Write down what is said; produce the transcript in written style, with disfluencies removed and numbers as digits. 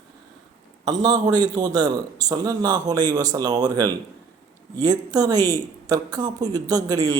அல்லாஹுடைய தூதர் ஸல்லல்லாஹு அலைஹி வஸல்லம் அவர்கள் எத்தனை தற்காப்பு யுத்தங்களில்